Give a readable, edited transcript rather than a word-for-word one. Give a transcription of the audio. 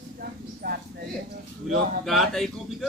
Gato aí complica.